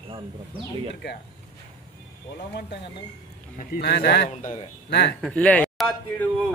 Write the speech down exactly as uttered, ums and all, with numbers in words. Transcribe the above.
இல்லை.